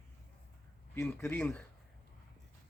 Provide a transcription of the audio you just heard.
Пінкрінг.